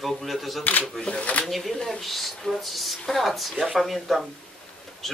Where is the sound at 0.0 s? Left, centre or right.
Centre.